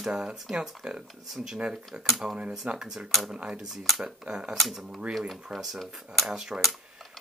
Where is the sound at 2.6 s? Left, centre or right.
Centre.